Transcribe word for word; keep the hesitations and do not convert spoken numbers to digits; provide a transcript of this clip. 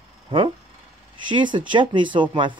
Huh? She is a Japanese of my.